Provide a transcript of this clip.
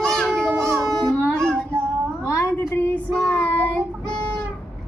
One, two, three, smile.